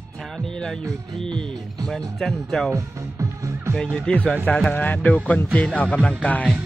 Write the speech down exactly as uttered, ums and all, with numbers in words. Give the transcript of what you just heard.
เช้านี้เราอยู่ที่เมืองเจิ้นโจว โดยอยู่ที่สวนสาธารณะดูคนจีนออกกำลังกาย